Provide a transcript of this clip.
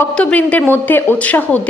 ভক্তবৃন্দের মধ্যে উৎসাহ।